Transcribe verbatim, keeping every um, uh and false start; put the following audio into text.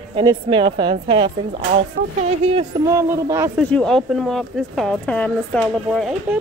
And it smells fantastic. It's awesome. Okay, here's some more little boxes. You open them up. This called Time to Celebrate. Ain't that